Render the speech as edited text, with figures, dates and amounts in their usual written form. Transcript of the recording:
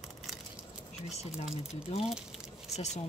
Je vais essayer de la remettre dedans. Ça sent